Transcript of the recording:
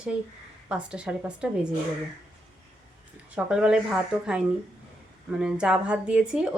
সেই 5টা 5:30 বেজেই যাবে। সকালবেলায় ভাতও খাইনি, মানে যা ভাত দিয়েছি।